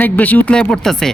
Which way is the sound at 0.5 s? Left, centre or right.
Centre.